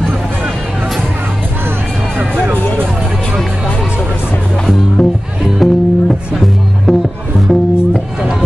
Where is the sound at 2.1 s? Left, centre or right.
Right.